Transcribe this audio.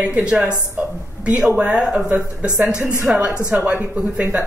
They could just be aware of the sentence that I like to tell white people who think that